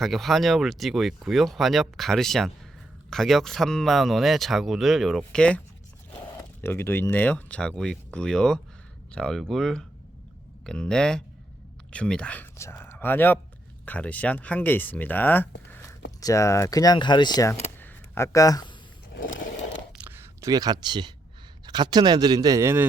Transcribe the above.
가격 환엽을 띄고 있고요. 환엽 가르시안 가격 3만원의 자구들 요렇게 여기도 있네요. 자구 있고요. 자, 얼굴 끝내줍니다. 자, 환엽 가르시안 한 개 있습니다. 자, 그냥 가르시안 아까 두 개 같이 같은 애들인데 얘는.